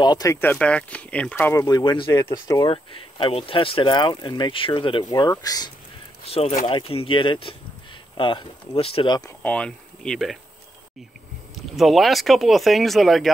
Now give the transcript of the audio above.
I'll take that back, and probably Wednesday at the store, I will test it out and make sure that it works so that I can get it listed up on eBay. The last couple of things that I